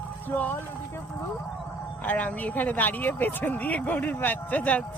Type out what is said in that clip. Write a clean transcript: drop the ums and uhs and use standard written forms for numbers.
জল ওদিকে পুরো, আর আমি এখানে দাঁড়িয়ে পেছন দিয়ে গরুর বাচ্চা যাচ্ছে।